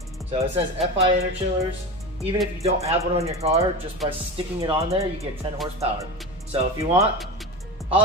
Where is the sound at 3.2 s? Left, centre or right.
Right.